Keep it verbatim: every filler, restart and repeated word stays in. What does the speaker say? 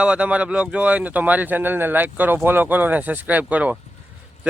આવા તમારા બ્લોગ જોવા હોય ને તો મારી ચેનલને લાઈક કરો, ફોલો કરો અને સબસ્ક્રાઈબ કરો.